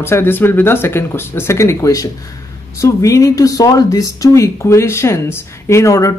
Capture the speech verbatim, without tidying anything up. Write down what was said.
This will be the second question, second equation. So we need to solve these two equations in order.